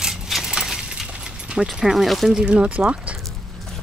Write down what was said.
Which apparently opens even though it's locked.